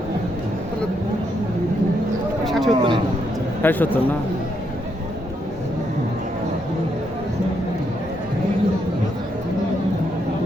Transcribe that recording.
60-70। 60-70 না?